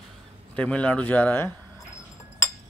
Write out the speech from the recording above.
तमिलनाडु जा रहा है।